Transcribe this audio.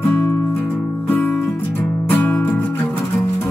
(no speech)